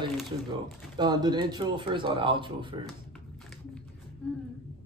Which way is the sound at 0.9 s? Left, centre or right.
Centre.